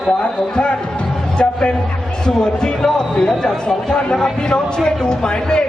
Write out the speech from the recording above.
ขวาของท่านจะเป็นส่วนที่นอกเหนือจากสองท่านนะครับ พี่น้องช่วยดูหมายเลข